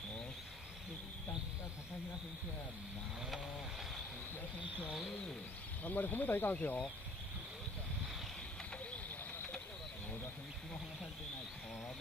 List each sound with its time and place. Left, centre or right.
5.9 s speech: left